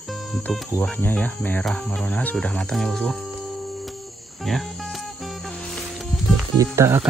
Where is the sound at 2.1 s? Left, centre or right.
Left.